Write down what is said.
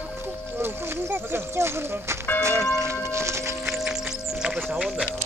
간다, 저쪽으로. 아빠 자 온다.